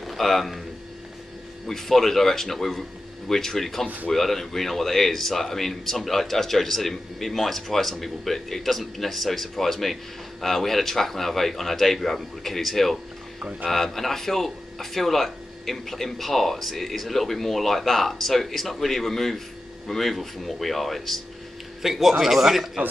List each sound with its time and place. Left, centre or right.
0.0 s a man's voice: centre
1.7 s speech: centre
13.4 s speech: right
13.7 s speech: centre
21.8 s a man's voice: centre